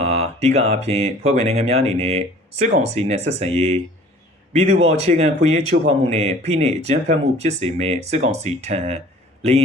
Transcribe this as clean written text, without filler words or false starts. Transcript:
အဓိကအဖြစ်ဖွဲ့ဝင်နိုင်ငံများအနေနဲ့စစ်ကောင်စီနဲ့ဆက်ဆံရေးပြည်သူပေါ်အခြေခံခွင့်ရေးချိုးဖောက်မှုနဲ့ဖိနှိပ်အကြမ်းဖက်မှုဖြစ်စေမဲ့စစ်ကောင်စီထံလေ